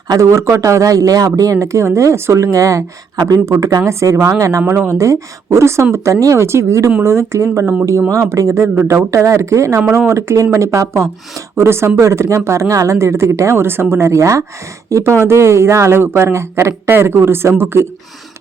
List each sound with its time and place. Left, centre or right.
0.1 s speech: right
4.6 s speech: right
16.9 s speech: right